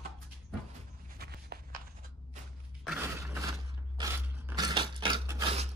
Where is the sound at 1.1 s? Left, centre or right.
Right.